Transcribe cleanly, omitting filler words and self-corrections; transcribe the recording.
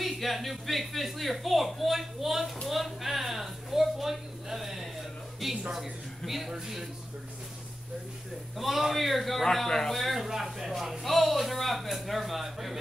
We got new big fish leader, 4.11 pounds, 4.11. Jeans here. Meet it, jeans. Come on over here, Gardner. Rock bass. Where? Oh, it's a rock bass. Never mind.